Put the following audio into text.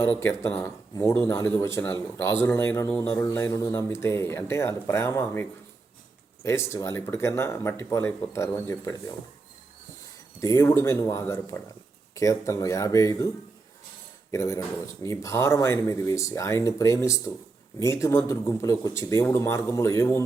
కీర్తన 3-4 వచనాలు, రాజులనైనను నరులనైనను నమ్మితే, అంటే వాళ్ళ ప్రేమ మీకు వేస్ట్, వాళ్ళు ఎప్పటికైనా మట్టిపాలైపోతారు అని చెప్పాడు దేవుడు. దేవుడి మీద నువ్వు ఆధారపడాలి. కీర్తనలో 55:22 వచనం, నీ భారం ఆయన మీద వేసి ఆయన్ని ప్రేమిస్తూ నీతిమంతుడి గుంపులోకి వచ్చి దేవుడు మార్గంలో ఏముందో.